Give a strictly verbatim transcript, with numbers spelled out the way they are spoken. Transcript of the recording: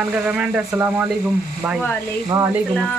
का कमेंट है, अस्सलाम वालेकुम भाई। वालेकुम। वालेकुम।